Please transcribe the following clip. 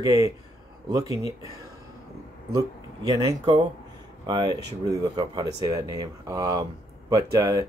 Sergei Lukyanenko. I should really look up how to say that name. But